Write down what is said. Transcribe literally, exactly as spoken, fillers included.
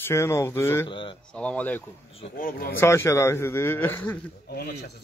Hüseynovdur. Salam aleykum. Çay şəraitidir.